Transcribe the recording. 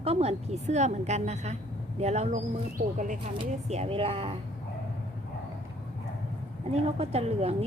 ก็เหมือนผีเสื้อเหมือนกันนะคะ เดี๋ยวเราลงมือปลูกกันเลยค่ะ ไม่ได้เสียเวลา อันนี้เขาก็จะเหลือง